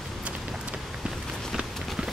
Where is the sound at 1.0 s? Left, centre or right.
Centre.